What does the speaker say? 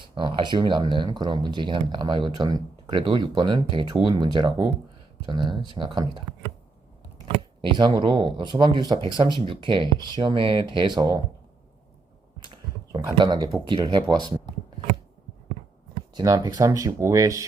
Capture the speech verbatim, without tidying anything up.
어, 아쉬움이 남는 그런 문제이긴 합니다. 아마 이건 저는 그래도 육 번은 되게 좋은 문제라고 저는 생각합니다. 네, 이상으로 소방기술사 백삼십육 회 시험에 대해서 좀 간단하게 복기를 해보았습니다. 지난 백삼십오 회.